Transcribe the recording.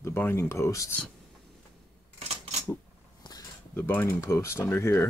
The binding posts. The binding post under here.